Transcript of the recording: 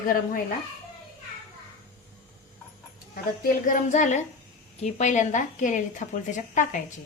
गरम व्हायला. आता तेल गरम झालं की पहिल्यांदा केलेली थापोळी त्याच्यात टाकायची.